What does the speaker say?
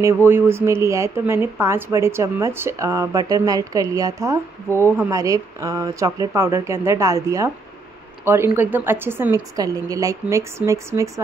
मैंने वो यूज़ में लिया है। तो मैंने 5 बड़े चम्मच बटर मेल्ट कर लिया था, वो हमारे चॉकलेट पाउडर के अंदर डाल दिया और इनको एकदम अच्छे से मिक्स कर लेंगे, like mix mix mix.